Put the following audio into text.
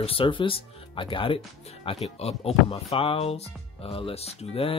Surface. I got it. I can open my files. Let's do that.